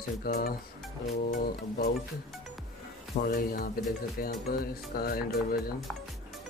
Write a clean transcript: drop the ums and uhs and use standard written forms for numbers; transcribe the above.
का तो अबाउट, और यहाँ पे देख सकते हैं आप इसका एंड्रॉयड वर्जन।